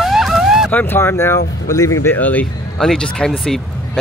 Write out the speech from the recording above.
Home time now. We're leaving a bit early. Only just came to see.